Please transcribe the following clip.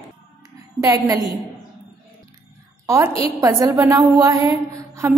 Diagonally और एक puzzle बना हुआ है। हमें।